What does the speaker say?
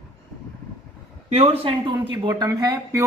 Pure santoon की bottom है, pure.